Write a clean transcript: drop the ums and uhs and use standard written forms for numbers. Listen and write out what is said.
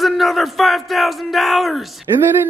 Another $5,000! And then in